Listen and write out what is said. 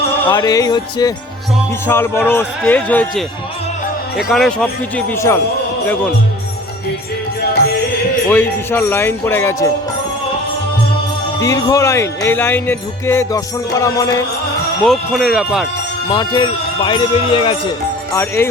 আর এই হচ্ছে বিশাল বড় স্টেজ হয়েছে, এখানে সব কিছু বিশাল। দেখুন ওই বিশাল লাইন পড়ে গেছে, দীর্ঘ লাইন। এই লাইনে ঢুকে দর্শন করা মানে বহুক্ষণের ব্যাপার, মাঠের বাইরে বেরিয়ে গেছে। আর এই